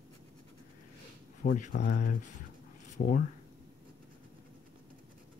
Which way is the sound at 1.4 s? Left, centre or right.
Left.